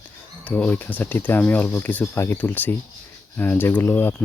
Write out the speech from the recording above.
তো ওই খাঁচাটিতে আমি অল্প কিছু পাখি তুলছি, যেগুলো।